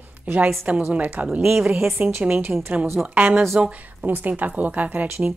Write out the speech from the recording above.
Já estamos no Mercado Livre, recentemente entramos no Amazon, vamos tentar colocar a creatina em